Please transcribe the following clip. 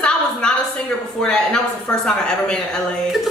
I was not a singer before that, and that was the first song I ever made in LA.